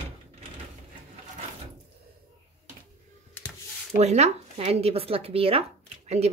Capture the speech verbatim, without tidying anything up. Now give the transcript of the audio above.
وهنا عندي بصله كبيرة، عندي.